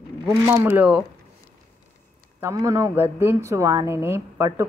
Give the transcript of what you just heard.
గుమ్మములో తమ్మును గద్దించు వానిని.